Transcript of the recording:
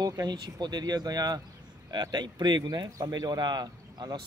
Que a gente poderia ganhar até emprego, né, para melhorar a nossa.